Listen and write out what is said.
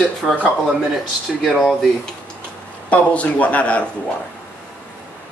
Sit for a couple of minutes to get all the bubbles and whatnot out of the water.